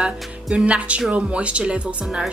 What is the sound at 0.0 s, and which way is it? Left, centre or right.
Speech, centre.